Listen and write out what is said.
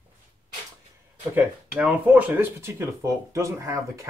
Okay, now unfortunately this particular fork doesn't have the